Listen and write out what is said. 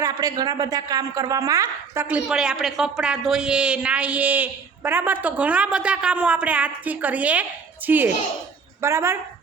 આપણે ઘણા બધા કામ કરવામાં તકલીફ પડે. આપણે કપડાં ધોઈએ, નાહીએ, બરાબર? તો ઘણા બધા કામો આપણે હાથથી કરીએ છીએ, બરાબર?